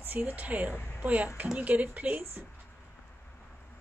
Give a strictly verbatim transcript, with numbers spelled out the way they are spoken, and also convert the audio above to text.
See the tail. Boya, can you get it, please?